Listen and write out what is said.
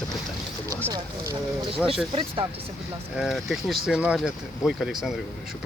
Питання, будь ласка. Значить, Представтеся, будь ласка. Технічний нагляд Бойко Олександр Григорович.